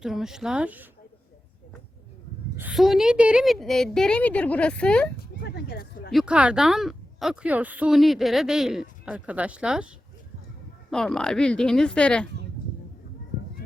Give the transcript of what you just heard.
Durmuşlar. Suni dere mi, dere midir burası? Yukarıdan gelen sular. Yukarıdan akıyor. Suni dere değil arkadaşlar. Normal bildiğiniz dere.